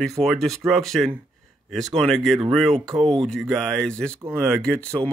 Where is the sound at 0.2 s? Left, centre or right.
Centre.